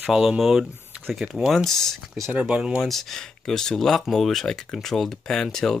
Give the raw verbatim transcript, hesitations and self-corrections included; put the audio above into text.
Follow mode, click it once, click the center button once, goes to lock mode, which I could control the pan, tilt,